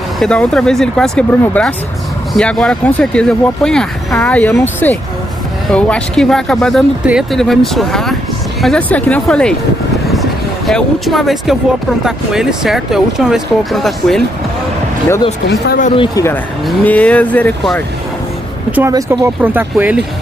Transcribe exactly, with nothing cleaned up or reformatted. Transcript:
Porque da outra vez ele quase quebrou meu braço. E agora com certeza eu vou apanhar. Ah, eu não sei. Eu acho que vai acabar dando treta, ele vai me surrar. Mas assim, é que nem eu falei, é a última vez que eu vou aprontar com ele, certo? É a última vez que eu vou aprontar com ele. Meu Deus, como faz barulho aqui, galera. Misericórdia. Última vez que eu vou aprontar com ele.